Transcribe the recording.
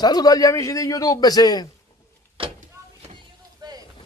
Saluto agli amici di YouTube, sì.